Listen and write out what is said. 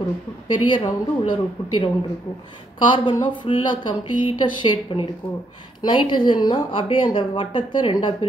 ஒரு பெரிய ரவுண்டு, உள்ள ஒரு குட்டி ரவுண்டு இருக்கும். கார்பன்னா ஃபுல்லாக கம்ப்ளீட்டாக ஷேட் பண்ணியிருக்கும். நைட்ரஜன்னா அப்படியே அந்த வட்டத்தை ரெண்டாக.